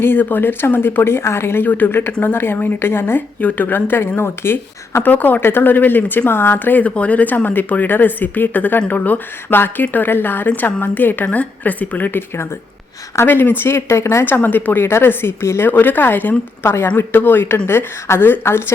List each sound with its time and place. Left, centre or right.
0.0 s a woman's voice: left
5.0 s speech: left
13.2 s a woman's voice: left
14.3 s speech: left
15.7 s a woman's voice: left